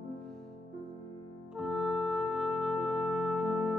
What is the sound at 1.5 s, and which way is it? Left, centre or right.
Music, centre.